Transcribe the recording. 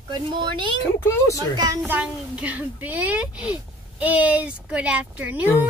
Good morning. Come closer. Magandang gabi is good afternoon.